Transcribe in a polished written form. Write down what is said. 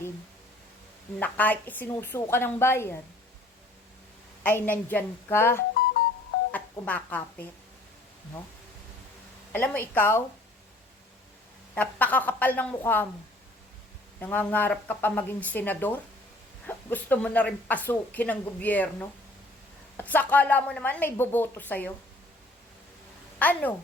Na kahit isinusuka ng bayan, ay nandyan ka at kumakapit. No? Alam mo ikaw, napakakapal ng mukha mo. Nangangarap ka pa maging senador? Gusto mo na rin pasukin ang gobyerno? At sa akala mo naman may boboto sa'yo? Ano?